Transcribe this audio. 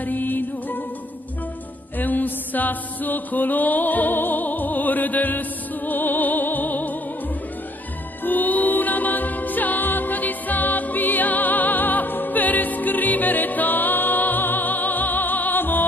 È un sasso colore del sole, una manciata di sabbia per scrivere t'amo.